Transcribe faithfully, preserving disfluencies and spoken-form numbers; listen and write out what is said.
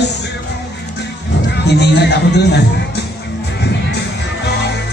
Hiningal ako dun ah.